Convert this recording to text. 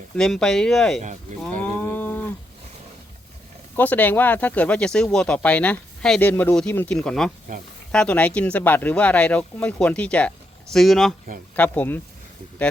เล็มไปเรื่อยๆ ครับเล็มไปเรื่อยๆ อ๋อก็แสดงว่าถ้าเกิดว่าจะซื้อวัวต่อไปนะ ให้เดินมาดูที่มันกินก่อนเนาะ ครับ ถ้าตัวไหนกินสะบัดหรือว่าอะไรเราก็ไม่ควรที่จะซื้อเนาะ ครับ ครับผม แต่